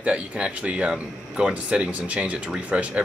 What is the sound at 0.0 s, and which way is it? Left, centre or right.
Speech, centre.